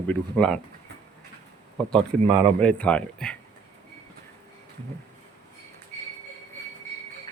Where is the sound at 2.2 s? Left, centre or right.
Right.